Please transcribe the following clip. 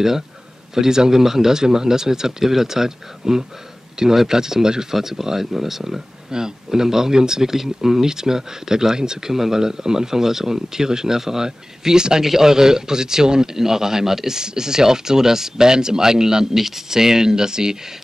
Wieder, weil die sagen, wir machen das, wir machen das und jetzt habt ihr wieder Zeit, um die neue Platte zum Beispiel vorzubereiten oder so. Ne? Ja. Und dann brauchen wir uns wirklich um nichts mehr dergleichen zu kümmern, weil am Anfang war es auch eine tierische Nerverei. Wie ist eigentlich eure Position in eurer Heimat? Es ist ja oft so, dass Bands im eigenen Land nichts zählen, dass sie